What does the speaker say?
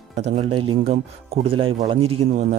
തങ്ങളുടെ ലിംഗം കൂടുതലായി വളഞ്ഞിരിക്കുന്നുവെന്ന്.